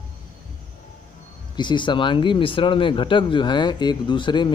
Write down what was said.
किसी समांगी मिश्रण में घटक जो हैं एक दूसरे में।